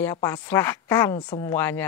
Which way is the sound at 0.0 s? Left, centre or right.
Centre.